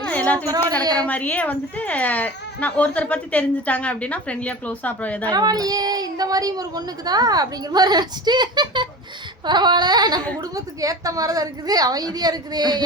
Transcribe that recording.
எல்லாத்து வீட்லயும் நடக்கிற மாதிரியே வந்துட்டு நான் ஒருத்தரை பத்தி தெரிஞ்சுட்டாங்க அப்படின்னா ஃப்ரெண்ட்லியா க்ளோஸா அப்புறம் ஏதாவது பரவாயில்லையே, இந்த மாதிரி ஒரு பொண்ணுக்கு தான் அப்படிங்கிற மாதிரி நினச்சிட்டு, பரவாயில்ல நம்ம குடும்பத்துக்கு ஏத்த மாதிரி தான் இருக்குது, அமைதியா இருக்குது.